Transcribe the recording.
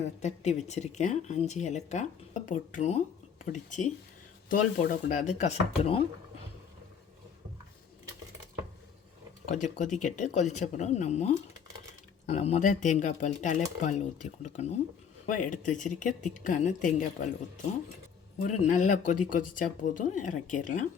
தட்டி வச்சுருக்கேன். 5 ஏலக்காய் போட்டுருவோம். பிடிச்சி தோல் போடக்கூடாது, கசத்துரும். கொஞ்சம் கொதிக்கட்டு. கொதிச்சப்புறம் நம்ம அந்த முதல் தேங்காய் பால் தலைப்பால் ஊற்றி கொடுக்கணும். இப்போ எடுத்து வச்சுருக்க திக்கான தேங்காய் பால் ஊற்றும். ஒரு நல்லா கொதிச்சா போதும், இறக்கிடலாம்.